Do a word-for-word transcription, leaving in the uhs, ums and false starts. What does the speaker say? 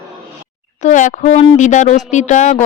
তো এখন দিদার অস্থিটা।